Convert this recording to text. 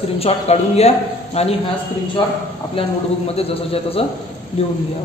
Screenshot काढून घ्या आणि हा स्क्रीनशॉट आपल्या नोटबुकमध्ये जसंच्या तसं लिहून घ्या.